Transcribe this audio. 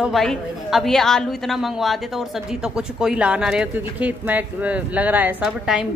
तो भाई अब ये आलू इतना मंगवा दे तो और सब्जी तो कुछ कोई ला ना रहे हो, क्योंकि खेत में लग रहा है सब टाइम।